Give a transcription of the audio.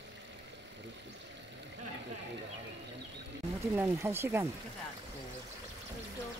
우리는 1시간.